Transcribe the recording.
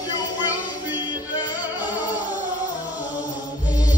Your will be done.